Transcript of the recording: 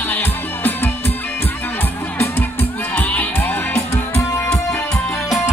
อะไรอ่ะ ผู้ชาย